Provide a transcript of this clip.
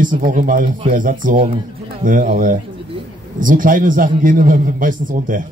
Nächste Woche mal für Ersatz sorgen. Ne, aber so kleine Sachen gehen immer meistens unter.